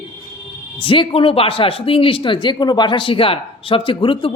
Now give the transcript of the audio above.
যে কোনো ভাষা, শুধু ইংলিশ নয়, যে কোনো ভাষা শেখার সবচেয়ে গুরুত্বপূর্ণ।